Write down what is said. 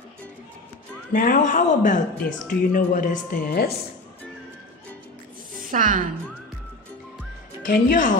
Now, how about this? Do you know what is this? Sun. Can you help?